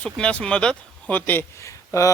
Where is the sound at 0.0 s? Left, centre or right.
Centre.